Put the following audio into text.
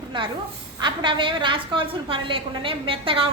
అప్పుడు అవేమి రాసుకోవాల్సిన పని లేకుండానే మెత్తగా.